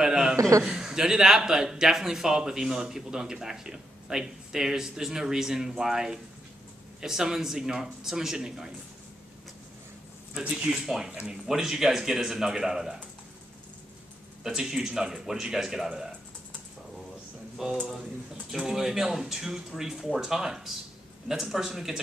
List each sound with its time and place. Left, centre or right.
0.0 s a sound: centre
0.4 s a man's voice: right
0.7 s speech: centre
10.3 s speech: centre
14.4 s speech: centre
17.6 s speech: centre